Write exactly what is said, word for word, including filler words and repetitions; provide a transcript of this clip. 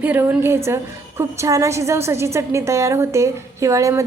फिरवून घ्यायचं. खूप छान अशी जवसाची चटणी तयार होते हिवाळ्यामध्ये.